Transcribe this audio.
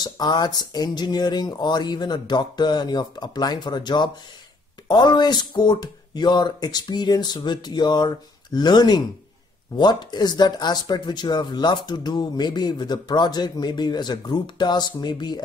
arts, engineering, or even a doctor and you're applying for a job, always quote your experience with your learning. What is that aspect which you have loved to do, maybe with a project, maybe as a group task, maybe